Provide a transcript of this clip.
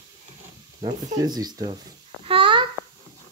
Not the fizzy stuff. Huh?